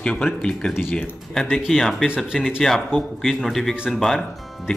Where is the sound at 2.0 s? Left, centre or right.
Centre.